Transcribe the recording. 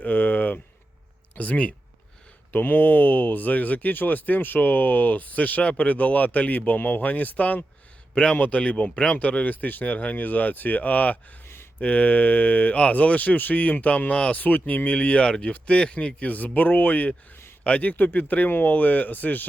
ЗМІ. Тому закінчилось тим, що США передала талібам Афганістан, прямо талібам, прямо терористичній організації, залишивши їм там на сотні мільярдів техніки, зброї. А ті, хто підтримували США,